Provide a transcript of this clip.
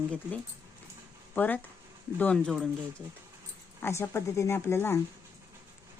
घेतले, परत दोन जोडून घ्यायचे आहेत. अशा पद्धतीने आपल्याला.